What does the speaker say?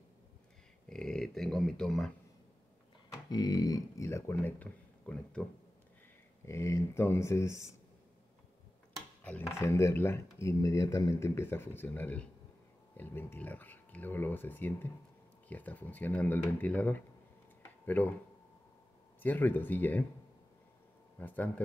Tengo mi toma y la conecto. Entonces, al encenderla, inmediatamente empieza a funcionar el ventilador. Aquí luego, luego se siente que ya está funcionando el ventilador. Pero sí es ruidosilla, ¿eh? Bastante.